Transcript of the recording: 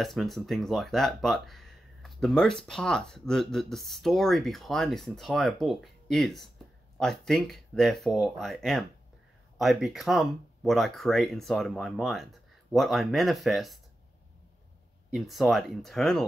Investments and things like that. But the most part, the story behind this entire book is, I think, therefore I am. I become what I create inside of my mind. What I manifest inside internally.